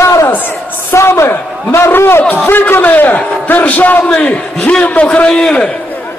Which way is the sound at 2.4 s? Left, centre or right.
Left.